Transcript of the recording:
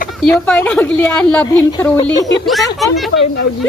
You find ugly and love him truly. You find ugly.